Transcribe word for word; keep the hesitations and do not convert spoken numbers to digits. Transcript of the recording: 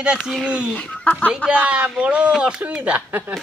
এটা চিনি, সেইটা বড় অসুবিধা।